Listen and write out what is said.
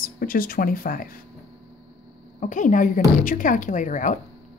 which is 25. Okay, now you're going to get your calculator out.